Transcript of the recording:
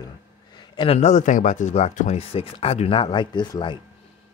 And another thing about this Glock 26, I do not like this light.